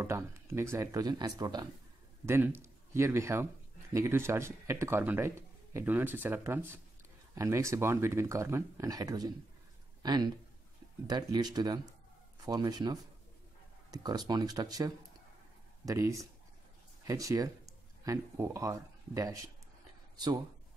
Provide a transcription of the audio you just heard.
Proton, makes hydrogen as proton. Then here we have negative charge at carbon, right? It donates its electrons and makes a bond between carbon and hydrogen, and that leads to the formation of the corresponding structure, that is H here and OR dash. So